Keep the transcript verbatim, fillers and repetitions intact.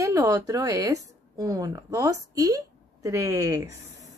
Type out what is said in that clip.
El otro es uno, dos y tres.